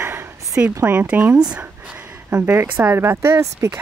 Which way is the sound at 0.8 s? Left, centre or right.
Centre.